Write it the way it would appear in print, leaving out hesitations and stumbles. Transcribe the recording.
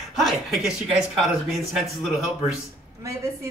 Hi, I guess you guys caught us being Santa's little helpers. May the